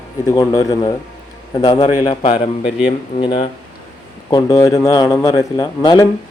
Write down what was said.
ഇത് കൊണ്ടുവരുന്നത്. എന്താണെന്നറിയില്ല, പാരമ്പര്യം ഇങ്ങനെ കൊണ്ടുവരുന്നതാണെന്നറിയത്തില്ല. എന്നാലും.